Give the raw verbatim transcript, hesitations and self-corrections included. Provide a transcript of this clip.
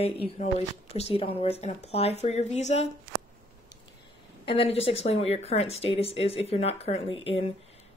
You can always proceed onwards and apply for your visa. And then just explain what your current status is if you're not currently in.